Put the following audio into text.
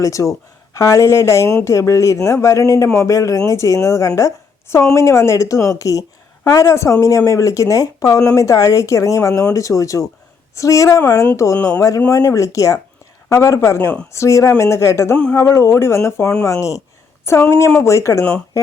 വിളിച്ചു. ഹാളിലെ ഡൈനിങ് ടേബിളിൽ ഇരുന്ന് വരുണിന്റെ മൊബൈൽ റിങ് ചെയ്യുന്നത് കണ്ട് സൗമിനി വന്ന് എടുത്തു നോക്കി. ആരാ സൗമിനി അമ്മയെ വിളിക്കുന്നേ? പൗർണമി താഴേക്ക് ഇറങ്ങി വന്നുകൊണ്ട് ചോദിച്ചു. ശ്രീറാമാണെന്ന് തോന്നുന്നു, വരുൺമോനെ വിളിക്കുക, അവർ പറഞ്ഞു. ശ്രീറാം എന്ന് കേട്ടതും അവൾ ഓടി വന്ന് ഫോൺ വാങ്ങി. സൗമിനിയമ്മ പോയി കിടന്നു.